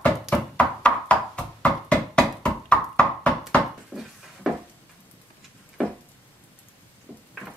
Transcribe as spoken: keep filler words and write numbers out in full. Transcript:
(no speech)